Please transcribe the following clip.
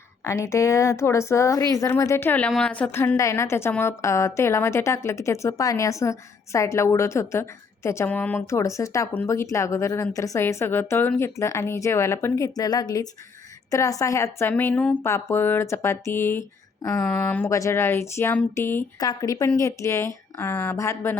आणि ते थोडंसं फ्रीझरमध्ये ठेवल्यामुळं असं थंड आहे ना, त्याच्यामुळं तेलामध्ये टाकलं की त्याचं पाणी असं साईडला उडत होतं. त्याच्यामुळं मग थोडंसं टाकून बघितलं अगोदर, नंतर सगळं तळून घेतलं आणि जेवायला पण घेतलं लागलीच. तर असा आहे आजचा मेनू: पापड, चपाती, मुगाच्या डाळीची आमटी, काकडी पण घेतली आहे, भात.